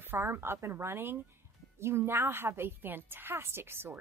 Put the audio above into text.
Farm up and running, you now have a fantastic source.